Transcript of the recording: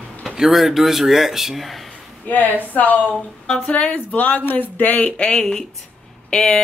Get ready to do this reaction. Yeah, so today is Vlogmas day 8, and